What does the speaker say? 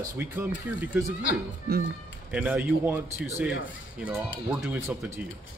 We come here because of you. And now you want to say, you know, we're doing something to you.